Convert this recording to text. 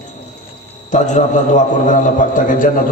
তার জন্য আপনারা দোয়া করবেন, আল্লাহ পাক তাকে জান্নাত।